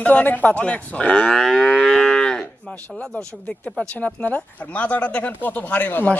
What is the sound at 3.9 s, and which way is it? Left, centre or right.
Speech, left.